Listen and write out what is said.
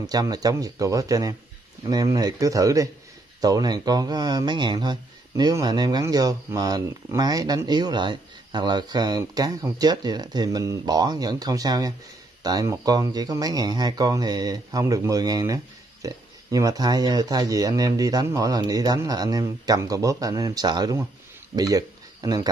Trăm là chống giật cò bóp cho anh em. Anh em này cứ thử đi, tụ này con có mấy ngàn thôi. Nếu mà anh em gắn vô mà máy đánh yếu lại hoặc là cá không chết gì đó thì mình bỏ vẫn không sao nha. Tại một con chỉ có mấy ngàn, hai con thì không được 10 ngàn nữa. Nhưng mà thay vì anh em đi đánh, mỗi lần đi đánh là anh em cầm cò bóp là anh em sợ đúng không, bị giật, anh em.